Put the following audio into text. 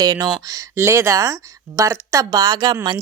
లేదా భర్త బాగా